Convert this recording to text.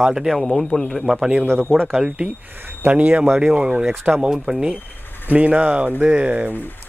Already அவங்க mount பண்ணியிருந்ததை கூட கழட்டி தனியாக மறுபடியும் எக்ஸ்ட்ரா மவுண்ட் பண்ணி க்ளீனாக வந்து.